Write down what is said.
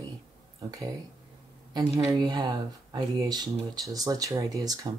Okay? And here you have ideation, which is let your ideas come.